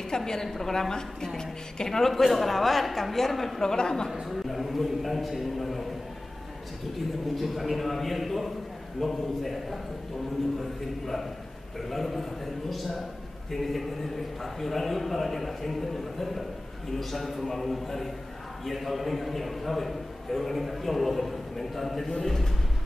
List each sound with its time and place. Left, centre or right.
0.1 s a woman's voice: centre
3.7 s a woman's voice: centre
4.1 s a man's voice: centre
7.3 s a man's voice: centre